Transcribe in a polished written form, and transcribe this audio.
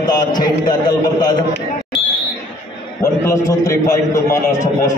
Chain tackle ಬರ್ತಾ ಇದೆ. 1+2 3 point Maharashtra post.